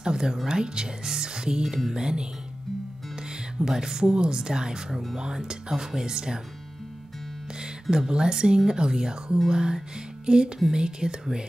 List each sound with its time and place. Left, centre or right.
0.0 s speech: right
3.3 s speech: right
7.9 s speech: right
10.2 s music: right
10.7 s speech: right